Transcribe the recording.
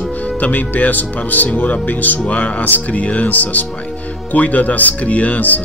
Também peço para o Senhor abençoar as crianças, Pai. Cuida das crianças.